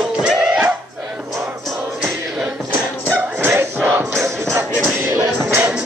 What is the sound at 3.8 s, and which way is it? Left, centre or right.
Music, right.